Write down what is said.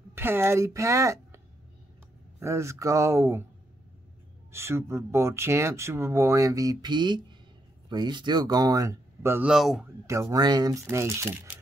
Patty Pat. Let's go. Super Bowl champ, Super Bowl MVP. But he's still going below the Rams Nation.